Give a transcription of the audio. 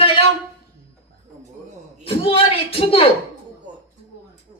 구원의 투구.